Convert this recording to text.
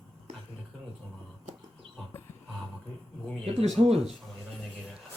아 근데 그런 거 있잖아. 막 몸이 예쁘게 세워야지. 막 이런 얘기를.